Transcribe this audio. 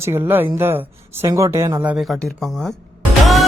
இந்த செங்கோட்டையை நல்லாவே காட்டியிருப்பாங்க.